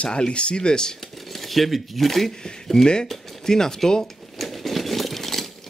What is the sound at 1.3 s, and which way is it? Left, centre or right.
Speech, centre.